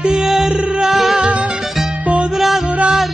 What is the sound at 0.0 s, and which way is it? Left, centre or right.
Music, centre.